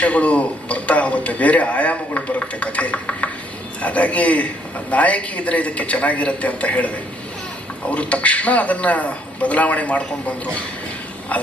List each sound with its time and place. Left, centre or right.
0.0 s a man's voice: left